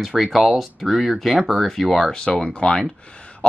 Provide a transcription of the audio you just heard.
Free calls through your camper if you are so inclined.